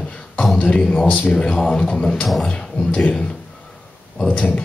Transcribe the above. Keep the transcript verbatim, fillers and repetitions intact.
Kan du ringe oss, vi vil ha en kommentar om Dylan. Og da tenker.